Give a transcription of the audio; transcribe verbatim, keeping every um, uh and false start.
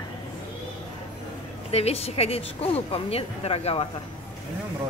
Для вещи ходить в школу, по мне, дороговато. Мне нравится.